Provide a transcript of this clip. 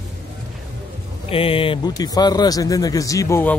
And butifarras, and then the gazebo I